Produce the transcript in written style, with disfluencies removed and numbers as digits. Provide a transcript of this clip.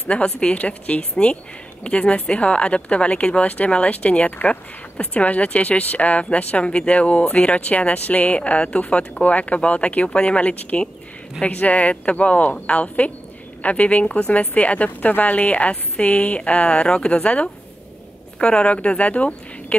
Zvíře v tísni, kde sme si ho adoptovali, keď bol ešte malé šteniatko. To ste možno tiež už v našom videu z výročia našli tú fotku, ako bol taký úplne maličký. Takže to bol Alfie. A Vivinku sme si adoptovali asi rok dozadu. Skoro rok dozadu, keď